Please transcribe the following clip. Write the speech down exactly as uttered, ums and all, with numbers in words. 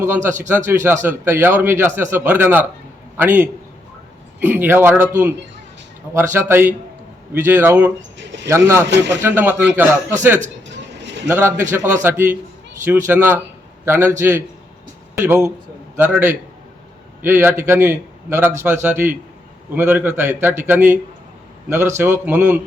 मुलांचा शिक्षणाचा विषय असेल तर यावर मी जास्तीत जास्त भर देणार आणि ह्या वार्डातून वर्षाताई विजय राऊळ यांना तुम्ही प्रचंड मतदान करा. तसेच नगराध्यक्षपदासाठी शिवसेना पॅनलचे भाऊ दराडे हे या ठिकाणी नगराध्यक्षपदासाठी उमेदवारी करत आहेत. त्या ठिकाणी नगरसेवक म्हणून.